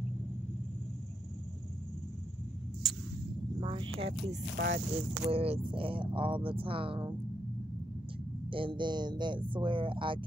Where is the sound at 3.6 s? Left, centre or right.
Centre.